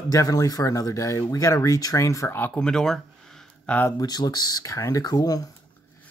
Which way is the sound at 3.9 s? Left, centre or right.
Left.